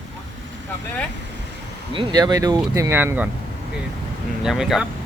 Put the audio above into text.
กลับเลยไหม เดี๋ยวไปดูทีมงานก่อน โอเค ยังไม่กลับ